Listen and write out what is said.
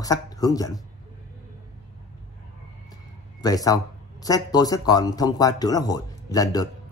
Sách hướng dẫn. Về sau, tôi sẽ còn thông qua trưởng lão hội lần lượt.